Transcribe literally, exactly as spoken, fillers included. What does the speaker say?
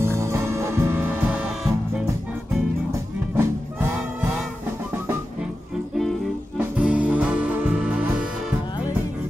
Vale.